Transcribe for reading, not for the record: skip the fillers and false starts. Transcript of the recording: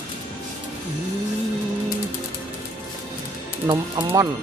นมอัลมอนด์